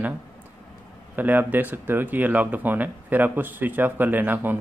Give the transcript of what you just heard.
पहले आप देख सकते हो कि ये लॉक्ड फ़ोन है, फिर आपको स्विच ऑफ कर लेना फ़ोन।